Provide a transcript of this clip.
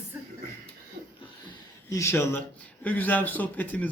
İnşallah. Ve güzel bir sohbetimiz.